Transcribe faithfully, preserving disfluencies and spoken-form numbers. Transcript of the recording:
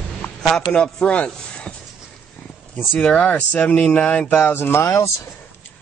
Hopping up front, you can see there are seventy-nine thousand miles.